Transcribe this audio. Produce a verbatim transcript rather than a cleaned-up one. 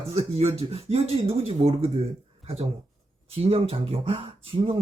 이현주. 이현준이 누군지 모르거든. 하정우. 진영 장기용. 아, 진영.